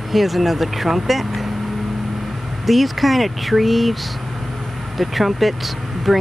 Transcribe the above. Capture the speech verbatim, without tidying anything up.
Here's another trumpet. These kind of trees, the trumpets bring